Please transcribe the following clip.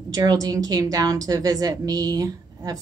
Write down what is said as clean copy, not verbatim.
Geraldine came down to visit me.